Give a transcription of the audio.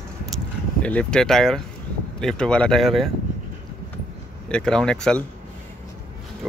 ये लिफ्ट है tyre, lift वाला टायर है। ये क्राउन एक्सल।